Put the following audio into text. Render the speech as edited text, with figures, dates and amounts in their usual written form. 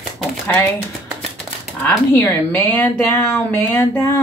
Okay. I'm hearing man down, man down.